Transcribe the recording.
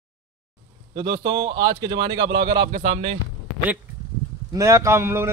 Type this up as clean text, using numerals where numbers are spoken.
तो दोस्तों आज के ज़माने का ब्लॉगर आपके सामने एक नया काम हम लोगों ने।